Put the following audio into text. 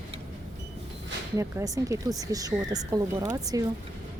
М'якесенький, тут світшоти з колаборацією.